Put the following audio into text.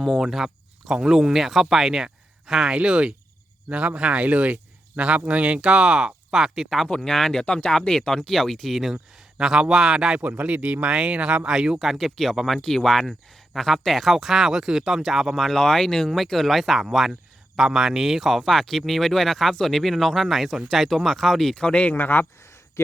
โมนครับของลุงเนี่ยเข้าไปเนี่ยหายเลย นะครับหายเลยนะครับงั้นก็ฝากติดตามผลงานเดี๋ยวต้อมจะอัปเดตตอนเกี่ยวอีกทีนึงนะครับ ว่าได้ผลผลิตดีไหมนะครับ อายุการเก็บเกี่ยวประมาณกี่วันนะครับ แต่คร่าวๆก็คือต้อมจะเอาประมาณ100ไม่เกิน103วัน ประมาณนี้ขอฝากคลิปนี้ไว้ด้วยนะครับ ส่วนนี้พี่น้องท่านไหนสนใจตัวหมักข้าวดีดข้าวเด้งนะครับ